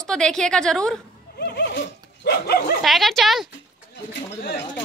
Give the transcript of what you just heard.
तो देखिएगा जरूर। टाइगर चल।